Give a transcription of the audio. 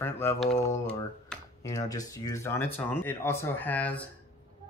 Level or, you know, just used on its own. It also has